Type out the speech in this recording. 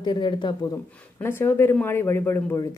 தேர்ந்தெடுத்தா போதும். ஆனால் சிவபெருமானை வழிபடும் பொழுது.